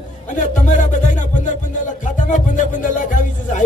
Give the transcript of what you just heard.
અને તમારા બધાના 15-15 લાખ ખાતામાં 15-15 લાખ આવી જશે.